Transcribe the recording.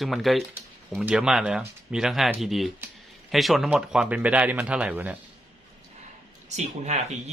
ซึ่งมันก็ผมมันเยอะมากเลยนะ มีทั้ง5 TD ให้ชนทั้งหมดความเป็นไปได้ที่มันเท่าไหร่วะเนี่ย 4คูณ5 4